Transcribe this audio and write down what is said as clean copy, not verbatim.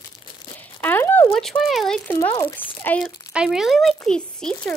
I don't know which one I like the most. I really like these see-through.